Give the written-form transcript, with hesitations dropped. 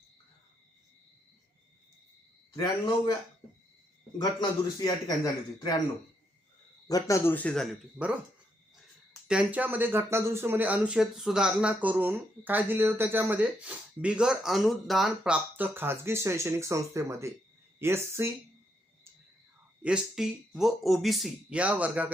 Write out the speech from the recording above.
93व्या घटना दुरुस्ती या ठिकाणी झाली होती. 93 घटना दुरुस्ती झाली होती, बरोबर. त्यांच्यामध्ये घटना दुरुस्तीमध्ये अनुच्छेद सुधारणा करून काय दिलेलं त्याच्यामध्ये? बिगर अनुदान प्राप्त खाजगी शैक्षणिक संस्थेमध्ये SC, ST व OBC या वर्गाकडे.